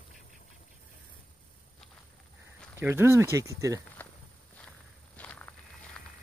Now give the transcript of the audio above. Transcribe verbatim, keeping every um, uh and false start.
Gördünüz mü keklikleri?